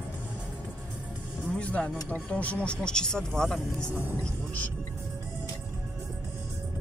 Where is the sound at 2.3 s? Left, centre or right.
Centre.